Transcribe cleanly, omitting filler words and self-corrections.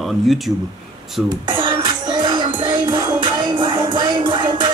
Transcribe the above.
On YouTube. So.